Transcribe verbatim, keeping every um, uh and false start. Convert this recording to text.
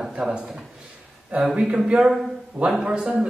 مکتب هستن. Uh, we compare one person.